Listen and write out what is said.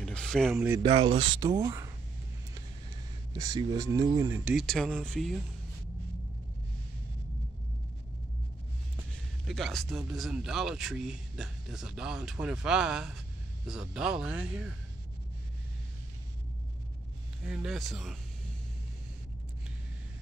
The Family Dollar Store. Let's see what's new in the detailing for you. They got stuff that's in Dollar Tree that's $1.25. There's $1 in here. And that's.